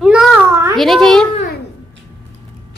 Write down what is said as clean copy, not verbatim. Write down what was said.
No. ये नहीं चाहिए?